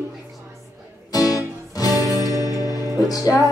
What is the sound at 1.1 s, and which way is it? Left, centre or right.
Music, left.